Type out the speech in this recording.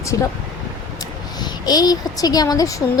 ছিল। এই হচ্ছে গিয়ে আমাদের সুন্দর।